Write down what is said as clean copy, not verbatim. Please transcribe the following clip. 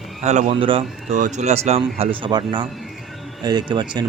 Hello বন্ধুরা, তো চলে আসলাম হালুসা পাটনা। এই দেখতে পাচ্ছেন।